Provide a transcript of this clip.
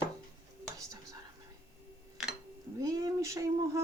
Ось так зараз ми вимішаємо.